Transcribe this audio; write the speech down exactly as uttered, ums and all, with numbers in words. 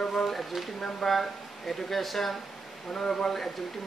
Executive Member Education, Honorable Executive.